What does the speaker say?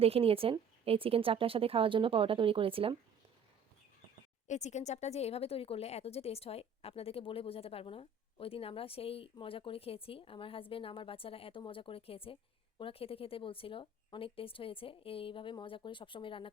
দেখে নিয়েছেন। এই চিকেন চাপটার সাথে খাওয়ার জন্য পরোটা তৈরি করেছিলাম। এই চিকেন চাপটা যে এভাবে তৈরি করলে এত যে টেস্ট হয় আপনাদেরকে বলে বোঝাতে পারবো না। ওই দিন আমরা সেই মজা করে খেয়েছি, আমার হাজব্যান্ড আমার বাচ্চারা এত মজা করে খেয়েছে, ওরা খেতে খেতে বলছিল অনেক টেস্ট হয়েছে। এইভাবে মজা করে সবসময় রান্না।